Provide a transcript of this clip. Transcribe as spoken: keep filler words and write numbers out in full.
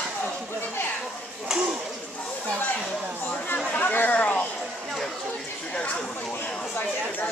So she doesn't fasten her down. Girl. We have, so we have two guys that were going out.